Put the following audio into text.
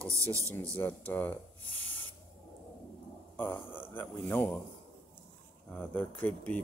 Systems that we know of. There could be